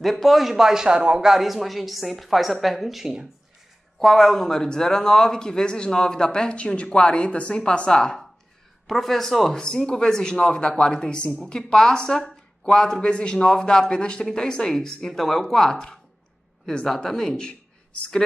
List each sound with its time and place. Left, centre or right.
0.0 s speech: centre
8.8 s speech: centre